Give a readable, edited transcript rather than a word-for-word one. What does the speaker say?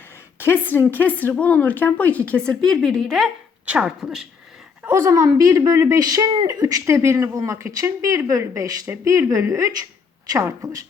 Kesrin kesri bulunurken bu iki kesir birbiriyle çarpılır. O zaman 1 bölü 5'in 3'te 1'ini bulmak için 1 bölü 5 ile 1 bölü 3 çarpılır.